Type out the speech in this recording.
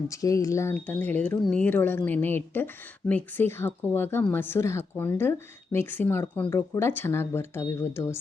ಮಜ್ಜಿಗೆ ಇಲ್ಲ ಅಂತಂದು ಹೇಳಿದರು ನೀರೊಳಗೆ ನೆನೆ ಇಟ್ಟು ಮಿಕ್ಸಿಗೆ ಹಾಕುವಾಗ ಮೊಸರು ಹಾಕ್ಕೊಂಡು ಮಿಕ್ಸಿ ಮಾಡಿಕೊಂಡ್ರು ಕೂಡ ಚೆನ್ನಾಗಿ ಬರ್ತಾವೆ ಇವು ದೋಸೆ.